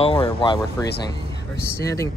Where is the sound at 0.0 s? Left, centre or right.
Centre.